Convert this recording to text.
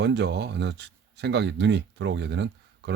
먼저 생각이 눈이 돌아오게 되는 그런.